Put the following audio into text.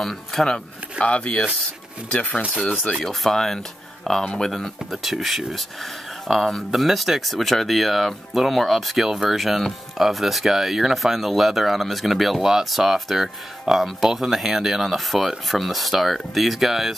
Kind of obvious differences that you'll find within the two shoes. The Mystics, which are the little more upscale version of this guy, you're going to find the leather on them is going to be a lot softer, both in the hand and on the foot from the start. These guys